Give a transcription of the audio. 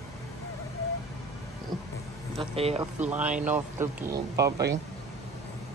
The hair flying off the little puppy.